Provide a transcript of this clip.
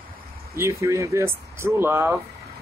If you invest true love,